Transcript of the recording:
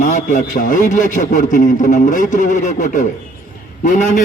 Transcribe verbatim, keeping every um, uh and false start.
ನಾಲ್ಕು ಲಕ್ಷ, ಐದು ಲಕ್ಷ ಕೊಡ್ತೀನಿ ಅಂತ ನಮ್ಮ ರೈತರುಗಳಿಗೆ ಕೊಟ್ಟೇವೆ. ಇವ್ ನಾನು.